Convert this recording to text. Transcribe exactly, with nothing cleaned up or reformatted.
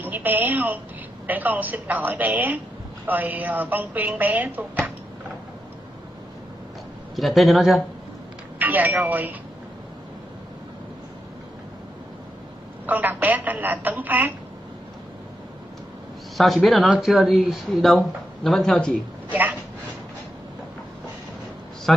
Với bé không? Để con xin lỗi bé, rồi con khuyên bé tu tập. Chị đặt tên cho nó chưa? Dạ rồi. Con đặt bé tên là Tấn Phát. Sao chị biết là nó chưa đi đâu? Nó vẫn theo chị? Dạ. Sao?